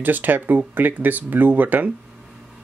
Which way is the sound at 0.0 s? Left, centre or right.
Right.